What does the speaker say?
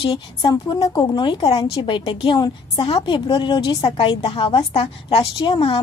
संपूर्ण कोगनोळीकरांची बैठक घेऊन 6 फेब्रुवारी रोजी सकाळी 10 वाजता राष्ट्रीय.